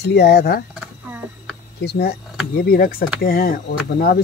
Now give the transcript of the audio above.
इसलिए आया था कि इसमें ये भी रख सकते हैं और बना भी।